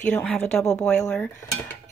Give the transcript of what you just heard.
If you don't have a double boiler.